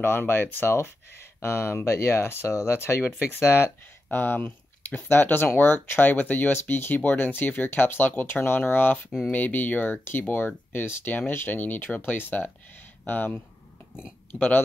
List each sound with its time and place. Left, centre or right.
0.0 s speech: left